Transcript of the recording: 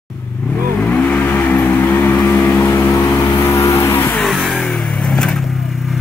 Go.